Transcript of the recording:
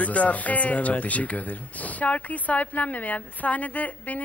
Sağlık. Çok teşekkür ederim. Şarkıyı sahiplenmeme, yani sahnede beni.